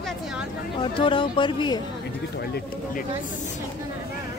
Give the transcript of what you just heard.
और थोड़ा ऊपर भी है। टॉयलेट।